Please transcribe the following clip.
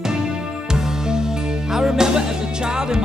I remember as a child in